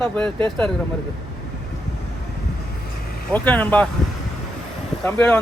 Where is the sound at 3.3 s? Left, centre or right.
Centre.